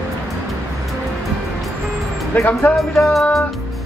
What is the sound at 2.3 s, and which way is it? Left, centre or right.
Speech, left.